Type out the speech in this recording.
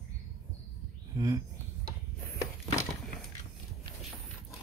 Ừ.